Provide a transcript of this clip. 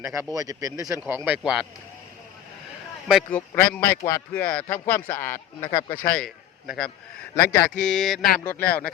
นะครับไม่ว่าจะเป็นในส่วนของไม้กวาด ไม้กวาดเพื่อทำความสะอาดนะครับก็ใช่นะครับ หลังจากที่น้ำลดแล้วนะ